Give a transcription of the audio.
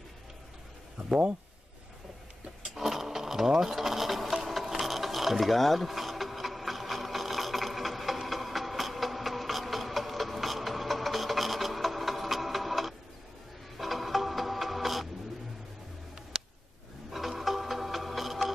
Tá bom? Pronto. Tá ligado.